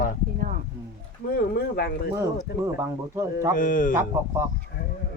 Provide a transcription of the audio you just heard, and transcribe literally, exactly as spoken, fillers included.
พี่น้อง มือมือบางเบอร์ มือ โทร มือบังบ่โทษจับ เออ จับขอกขอก